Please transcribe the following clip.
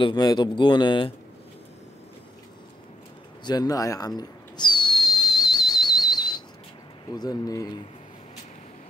ما يطبقونه. جنة يا عمي. وذني.